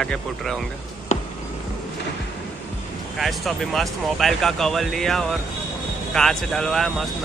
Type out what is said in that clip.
आगे फूट रहे होंगे। गाइस तो अभी मस्त मोबाइल का कवर लिया और कांच डलवाया मस्त।